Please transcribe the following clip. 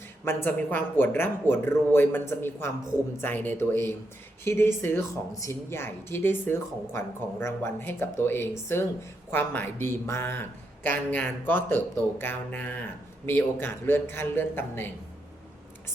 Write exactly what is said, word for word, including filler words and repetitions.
มันจะมีความอวดร่ำอวดรวย มันจะมีความภูมิใจในตัวเอง ที่ได้ซื้อของชิ้นใหญ่ที่ได้ซื้อของขวัญของรางวัลให้กับตัวเอง ซึ่งความหมายดีมาก การงานก็เติบโตก้าวหน้า มีโอกาสเลื่อนขั้นเลื่อนตำแหน่ง